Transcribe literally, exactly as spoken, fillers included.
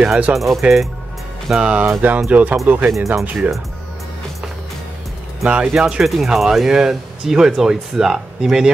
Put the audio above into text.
也还算 OK，那这样就差不多可以粘上去了。那一定要确定好啊，因为机会只有一次啊，你没粘。